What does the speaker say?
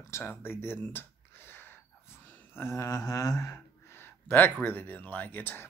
But they didn't. Uh-huh. Beck really didn't like it.